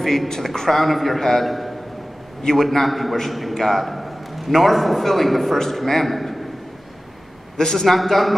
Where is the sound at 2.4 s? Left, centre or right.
Centre.